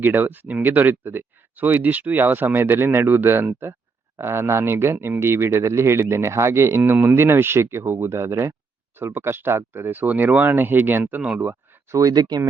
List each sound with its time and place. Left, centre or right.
0.0 s speech: right
11.3 s a sound: right
12.0 s speech: right